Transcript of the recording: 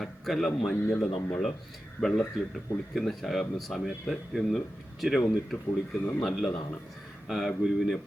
ശകലം മഞ്ഞൾ നമ്മൾ വെള്ളത്തിലിട്ട് കുളിക്കുന്ന സമയത്ത് ഒന്ന് ഇച്ചിരി ഒന്നിട്ട് കുളിക്കുന്നത് നല്ലതാണ്. ഗുരുവിനെ.